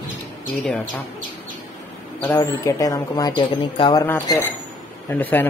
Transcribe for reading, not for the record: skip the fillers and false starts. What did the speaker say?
Video വെക്കാം. അതവിടെ ഇരിക്കട്ടെ, നമുക്ക് മാറ്റി വെക്കാം. ഈ കവറിനകത്ത് രണ്ട് സാധനം.